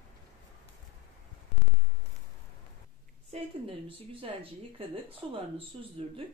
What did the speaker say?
Zeytinlerimizi güzelce yıkadık, sularını süzdürdük.